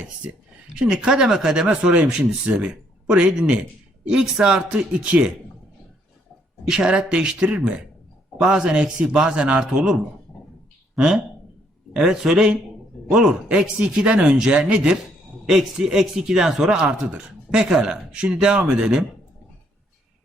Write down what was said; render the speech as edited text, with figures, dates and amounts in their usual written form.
Eksi. Şimdi kademe kademe sorayım şimdi size bir. Burayı dinleyin. X artı 2 işaret değiştirir mi? Bazen eksi bazen artı olur mu? Hı? Evet, söyleyin. Olur. Eksi 2'den önce nedir? Eksi, eksi 2'den sonra artıdır. Pekala. Şimdi devam edelim.